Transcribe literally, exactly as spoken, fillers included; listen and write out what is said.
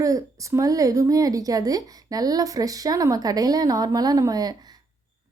Smell எதுவுமே அடிக்காது. நல்லா ஃப்ரெஷ்ஷாக நம்ம கடையில் நார்மலாக நம்ம.